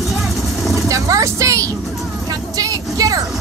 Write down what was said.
The Mercy! God dang it, get her!